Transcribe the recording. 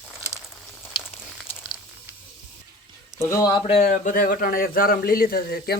તો જો આપણે બધા વટાણા એક જારામાં લઈ લીધા છે. કેમ?